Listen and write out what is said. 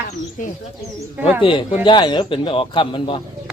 ติ โอ้ติคุณยายเนี่ยเป็นไม่ออกคำมันบ่